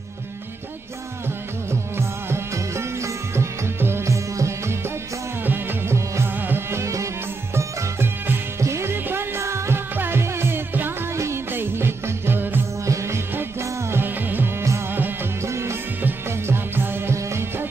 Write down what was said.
اجايو آ دل، تنهنجو روئڻ اجايو آ دل. ڪير ڀلا پري تائين دهي، تنهنجو روئڻ اجايو آ دل، ڪنهن لاء مرڻ.